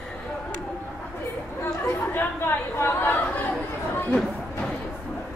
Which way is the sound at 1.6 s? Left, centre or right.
Left.